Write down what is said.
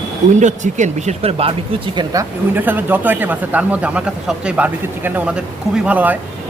Window chicken, বিশেষ করে barbecue চিকেনটা, উইন্ডো শপের যত আইটেম আছে তার মধ্যে আমার কাছে সবচেয়ে বারবিকিউ চিকেনটা ওনাদের খুবই ভালো হয়।